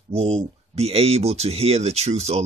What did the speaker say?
will be able to hear the truth or